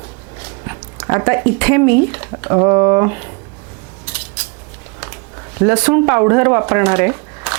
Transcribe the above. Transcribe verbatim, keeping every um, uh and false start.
आता इथे मी लसूण पावडर वापरणार आहे.